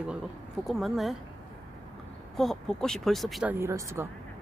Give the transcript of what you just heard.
이거 벚꽃 맞네. 벚꽃이 벌써 피다니 이럴 수가.